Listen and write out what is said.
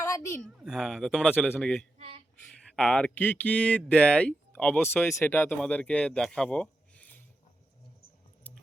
সারাদিন। হ্যাঁ, তো তোমরা চলেছো নাকি? আর কি কি দেয় অবশ্যই সেটা তোমাদেরকে দেখাবো।